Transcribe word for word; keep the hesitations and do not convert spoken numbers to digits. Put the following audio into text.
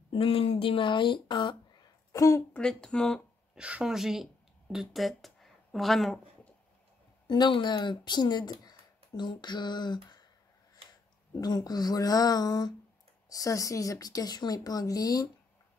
Le menu démarrer a complètement changé de tête, vraiment. Là, on a Pinned, donc, euh, donc voilà, hein. Ça, c'est les applications épinglées.